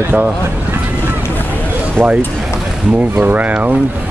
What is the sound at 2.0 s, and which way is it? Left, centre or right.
Speech, right.